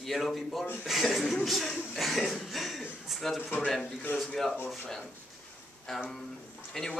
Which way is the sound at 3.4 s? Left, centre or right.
Left.